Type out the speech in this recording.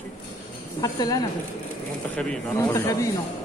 حتى الآن المنتخبين. المنتخبين.